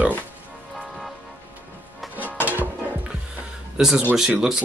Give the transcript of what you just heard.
So this is what she looks